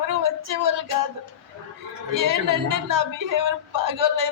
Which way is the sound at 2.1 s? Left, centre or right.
Right.